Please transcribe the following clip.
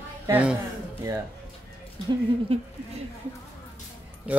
Ừ. Dạ.